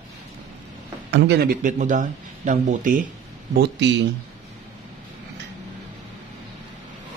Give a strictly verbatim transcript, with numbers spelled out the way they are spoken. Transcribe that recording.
Anong ginabitbit mo dahil? Ng buti? Buti.